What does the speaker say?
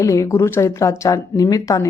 गुरुचरित्राच्या निमित्ताने.